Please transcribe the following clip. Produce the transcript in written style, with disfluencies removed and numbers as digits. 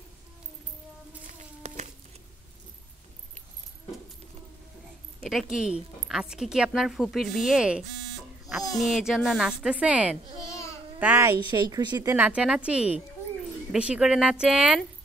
এটা কি আজকে কি আপনার ফুপির বিয়ে? আপনি এজন্য নাচতেছেন? তাই সেই খুশিতে নাচানাচি, বেশি করে নাচেন।